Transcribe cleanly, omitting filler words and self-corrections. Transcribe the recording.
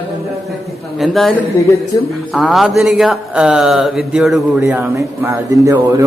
എന്തായാലും തികച്ചും ആധുനിക വിദ്യയോട് കൂടിയാണ് അതിന്റെ ഓരോ.